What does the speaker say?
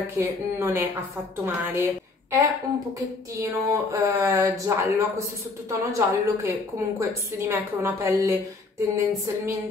Che non è affatto male. È un pochettino giallo, ha questo sottotono giallo che comunque su di me, che ho una pelle tendenzialmente